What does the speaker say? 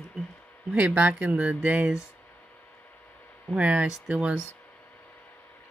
Way back in the days where I still was.